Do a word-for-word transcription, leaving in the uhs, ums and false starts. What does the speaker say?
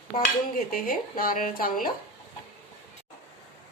भाजून घेते हे नारळ चांगलं.